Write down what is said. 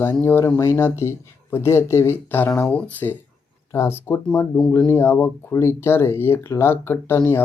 જાન્યુઆરી મહિનાથી વધે તેવી ધારણાઓ છે. રાજકોટમાં ડુંગળીની આવક ખુલી ત્યારે 1 લાખ કટ્ટાની.